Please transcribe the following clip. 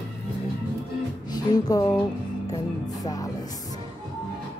Hugo Gonzalez.